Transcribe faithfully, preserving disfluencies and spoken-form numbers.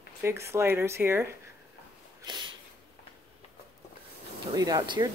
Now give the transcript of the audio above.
Big sliders here that lead out to your